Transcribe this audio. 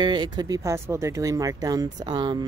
It could be possible they're doing markdowns.